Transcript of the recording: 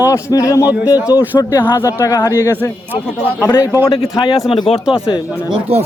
10 মিনিটের মধ্যে 64,000 টাকা হারিয়ে গেছে। আপনার এই পকেটে কি থাই আছে, মানে গর্ত আছে? মানে গর্ত।